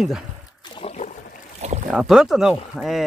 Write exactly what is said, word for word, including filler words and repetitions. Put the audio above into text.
A planta não, é.